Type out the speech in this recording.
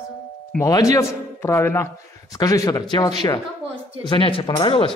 Молодец, правильно. Скажи, Федор, тебе вообще занятие понравилось?